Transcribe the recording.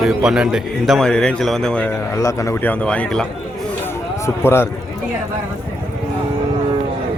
12 இந்த மாதிரி ரேஞ்சில் வந்து நல்லா கண்ணுக்குட்டியாக வந்து வாங்கிக்கலாம். சூப்பராக இருக்குது.